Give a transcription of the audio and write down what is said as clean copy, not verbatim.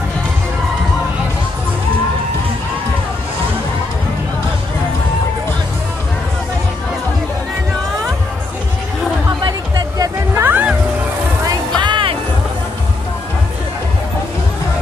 Ano? Pabaliktad ka dun, no? My God!